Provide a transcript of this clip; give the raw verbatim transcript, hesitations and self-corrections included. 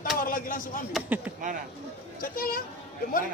Tawar lagi langsung ambil. Mana? Cakalang. Kemarin.